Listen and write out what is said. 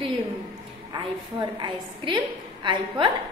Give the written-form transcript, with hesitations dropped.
Cream. I for ice cream, I for.